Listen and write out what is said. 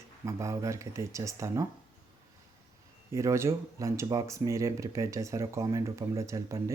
మా బావగారికి అయితే ఇచ్చేస్తాను. ఈరోజు లంచ్ బాక్స్ మీరేం ప్రిపేర్ చేశారో కామెంట్ రూపంలో తెలపండి.